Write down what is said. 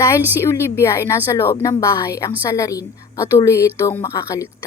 Dahil si Olivia ay nasa loob ng bahay, ang salarin, patuloy itong makakaligtas.